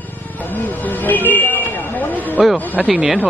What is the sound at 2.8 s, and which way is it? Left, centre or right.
Speech, centre.